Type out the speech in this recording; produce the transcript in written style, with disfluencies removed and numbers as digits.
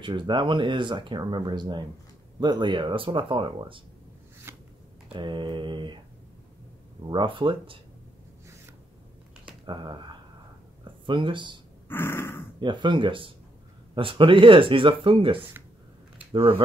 That one is, I can't remember his name. Litleo, that's what I thought it was. A Rufflet. A Fungus. Yeah, Fungus. That's what he is. He's a fungus. The